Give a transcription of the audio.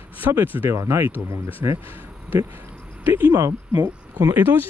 差別ではないと思うんですね。で、今もこの江戸時